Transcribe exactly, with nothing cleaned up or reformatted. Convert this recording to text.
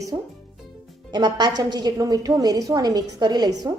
એમાં પાંચ ચમચી જેટલું મીઠું ઉમેરીશું અને મિક્સ કરી લઈશું.